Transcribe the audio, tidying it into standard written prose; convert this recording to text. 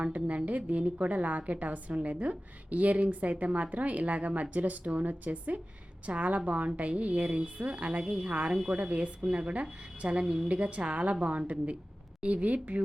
బాగుంటుందండి. దీనికి కూడా లాకెట్ అవసరం లేదు. ఇయర్ రింగ్స్ అయితే మాత్రం ఇలాగ మధ్యలో స్టోన్ వచ్చేసి చాలా బాగుంటాయి ఇయర్ రింగ్స్. అలాగే ఈ హారం కూడా వేసుకున్నా కూడా చాలా నిండుగా చాలా బాగుంటుంది. ఇవి.